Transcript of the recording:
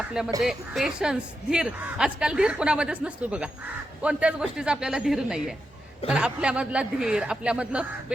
आपल्यामध्ये पेशन्स, धीर. आजकाल धीर कुणामध्येच नसतो बघा, कोणत्याच गोष्टीचा आपल्याला धीर नाही आहे. तर आपल्यामधला धीर, आपल्यामधलं.